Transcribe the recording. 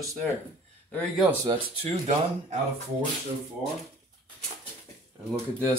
There. There you go. So that's 2 done out of 4 so far. And look at this.